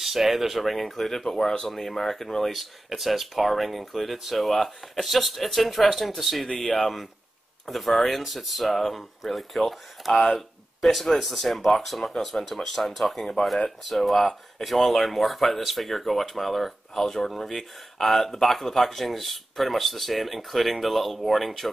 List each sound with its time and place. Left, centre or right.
0.0 s speech: centre
1.7 s speech: centre
2.5 s speech: centre
6.6 s speech: centre
16.9 s speech: centre